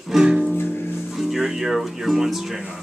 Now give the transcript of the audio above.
You're one string off.